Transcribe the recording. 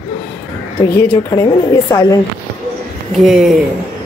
तो ये जो खड़े हैं ना, ये साइलेंट, ये।